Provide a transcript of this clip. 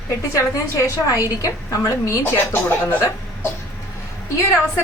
വെട്ടിച്ചിളച്ചതിന് ശേഷമായിരിക്കും നമ്മൾ മീൻ ചേർത്ത് കൊടുക്കുന്നത്. ഈ ഒരു അവസരം.